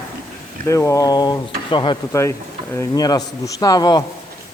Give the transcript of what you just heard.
Było trochę tutaj nieraz dusznawo.